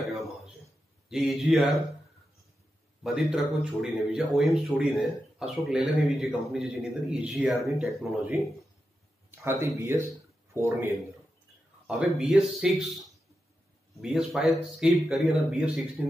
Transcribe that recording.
કહેવામાં આવે છે, જે ઈજીઆર બધી ટ્રકો છોડીને, બીજા ઓએમ્સ છોડીને અશોક લેલેન્ડ એવી જે કંપની છે જેની અંદર ઈજીઆરની ટેકનોલોજી હતી BS4ની અંદર. હવે BS6, BS5 skip કરી અને BS6ની.